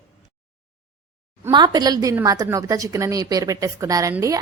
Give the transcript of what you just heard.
మా పిల్లలు దీన్ని మాత్రం నోబితా చికెన్ అని పేరు పెట్టేసుకున్నారండి.